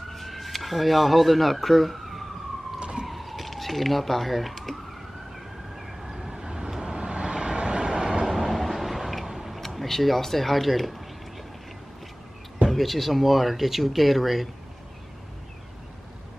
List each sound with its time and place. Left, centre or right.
0.1 s speech: centre
2.8 s a sound: right
3.1 s police car: centre
5.8 s vehicle: centre
6.1 s vehicle: centre
8.3 s vehicle: centre
9.6 s speech: centre
12.6 s speech: centre